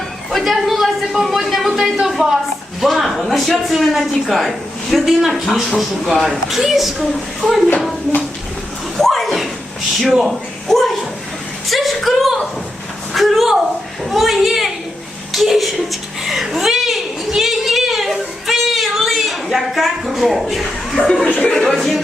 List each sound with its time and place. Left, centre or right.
0.3 s speech: centre
9.0 s a sound: centre
10.1 s a man's voice: centre
13.1 s a sound: centre
14.0 s speech: centre
15.3 s chuckle: centre
21.2 s speech: centre
21.6 s speech: centre